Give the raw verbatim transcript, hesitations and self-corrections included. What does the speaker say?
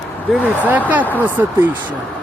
Дивіться, яка красотища.